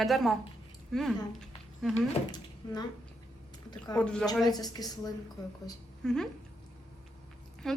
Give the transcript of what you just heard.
Не дарма. Так. Вона така От взагалі. Відчувається з кислинкою якоюсь. Угу. Ну,